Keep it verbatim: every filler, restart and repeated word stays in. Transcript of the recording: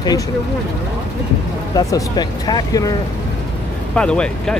That's a spectacular, by the way, guys.